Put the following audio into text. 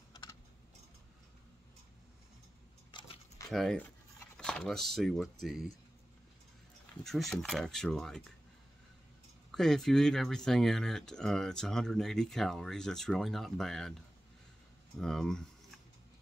Okay, so let's see what the nutrition facts are like. Okay, if you eat everything in it, it's 180 calories. That's really not bad.